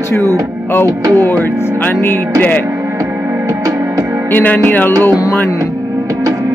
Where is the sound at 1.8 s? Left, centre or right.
Left.